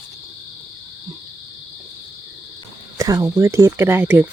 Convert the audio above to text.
เฒ่าเบิดเห็ดก็ได้ ถืก